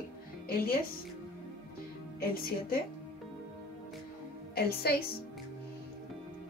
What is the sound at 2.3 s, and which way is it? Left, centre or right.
Speech, left.